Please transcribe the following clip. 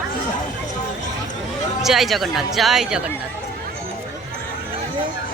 Joy Jagannath, Joy Jagannath.